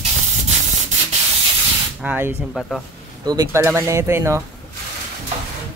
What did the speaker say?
Aayusin pa to. Tubig pa laman na ito eh, no?